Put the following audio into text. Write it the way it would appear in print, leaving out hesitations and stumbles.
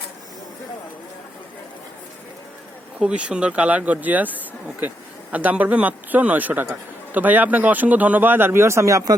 খুবই সুন্দর colour, gorgeous. ওকে, আর দাম পড়বে মাত্র 900 টাকা। তো ভাইয়া আপনাকে অসংখ্য ধন্যবাদ। আর ভিউয়ার্স, আমি আপনার